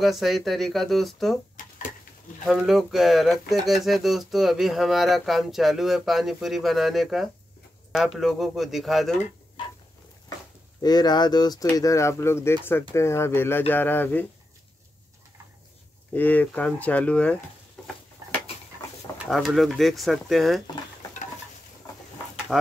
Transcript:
का सही तरीका दोस्तों, हम लोग रखते कैसे दोस्तों। अभी हमारा काम चालू है पानी पूरी बनाने का, आप लोगों को दिखा दूं। ये रहा दोस्तों, इधर आप लोग देख सकते हैं, यहाँ बेला जा रहा है अभी, ये काम चालू है, आप लोग देख सकते हैं।